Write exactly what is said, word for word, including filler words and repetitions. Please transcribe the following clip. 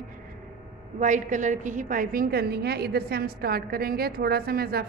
White colour की ही piping करनी है। इधर से हम स्टार्ट करेंगे। थोड़ा सा मैं इजाफा।